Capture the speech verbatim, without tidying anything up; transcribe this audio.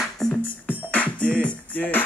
Yeah, yeah.